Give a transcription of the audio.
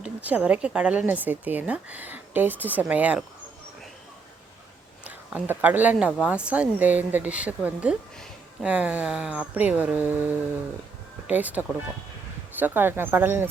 முடிஞ்ச வரைக்கும் கடலெண்ணெய் சேர்த்தீங்கன்னா டேஸ்ட்டு செம்மையாக இருக்கும். அந்த கடலெண்ணெய் வாசம் இந்த டிஷ்ஷுக்கு வந்து அப்படி ஒரு டேஸ்ட்டை கொடுக்கும். ஸோ கடலெண்ணெய்.